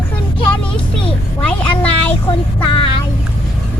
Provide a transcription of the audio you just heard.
ขึ้นแค่นี้สิ ไว้อะไรคนตาย